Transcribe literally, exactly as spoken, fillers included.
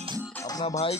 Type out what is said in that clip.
अपना भाई।